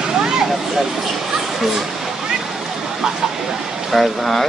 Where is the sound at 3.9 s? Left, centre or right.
Centre.